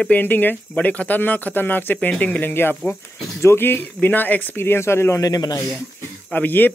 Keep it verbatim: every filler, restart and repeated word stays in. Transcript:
Painting है, बड़े खतरनाक खतरनाक से पेंटिंग मिलेंगे आपको, जो कि बिना एक्सपीरियंस वाले लौंडे ने बनाई है। अब ये।